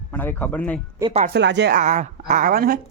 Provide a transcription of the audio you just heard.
પણ હવે ખબર નહીં એ પાર્સલ આજે આવવાનું હે.